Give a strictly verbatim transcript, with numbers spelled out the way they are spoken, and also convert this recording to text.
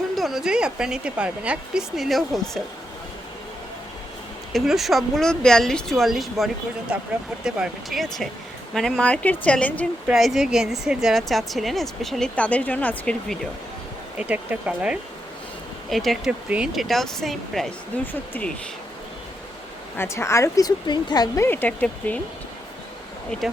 অনুযায়ী আপনারা নিতে পারবেন, এক পিস নিলেও হোলসেল। এগুলো সবগুলো বিয়াল্লিশ চুয়াল্লিশ বডি পর্যন্ত আপনারা পড়তে পারবেন, ঠিক আছে? মানে মার্কেট চ্যালেঞ্জিং প্রাইজে গেঞ্জি সেট যারা চাচ্ছিলেন স্পেশালি তাদের জন্য আজকের ভিডিও। এটা একটা কালার, এটা একটা প্রিন্ট, এটাও সেম প্রাইস দুশো ত্রিশ। আচ্ছা, আরও কিছু প্রিন্ট থাকবে। এটা একটা প্রিন্ট, এটা।